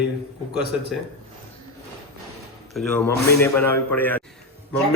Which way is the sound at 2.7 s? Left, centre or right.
Centre.